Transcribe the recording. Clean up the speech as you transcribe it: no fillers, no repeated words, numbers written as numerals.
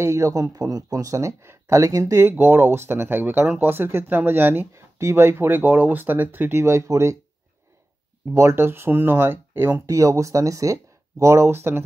এইরকম পোর্শনে, তাহলে কিন্তু এ গড় অবস্থানে থাকবে। কারণ কসের ক্ষেত্রে আমরা জানি টি বাই ফোরে গড় অবস্থানে, 3t/4-এ বলটা শূন্য হয় এবং টি অবস্থানে সে গড় অবস্থানে।